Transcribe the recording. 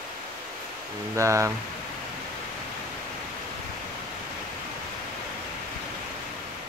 Да.